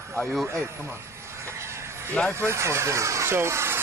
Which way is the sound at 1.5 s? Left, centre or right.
Right.